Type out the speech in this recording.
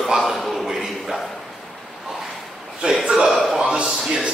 发生很多的微粒污染。所以这个通常是实验室。